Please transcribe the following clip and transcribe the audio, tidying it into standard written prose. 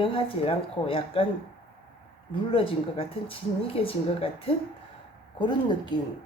하지 않고 약간 물러진 것 같은, 짓이겨진 것 같은 그런 느낌.